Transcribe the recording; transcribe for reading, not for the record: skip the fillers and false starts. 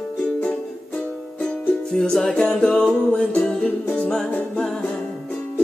Feels like I'm going to lose my mind.